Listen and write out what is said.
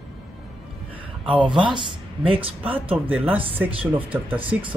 Our verse makes part of the last section of chapter 6.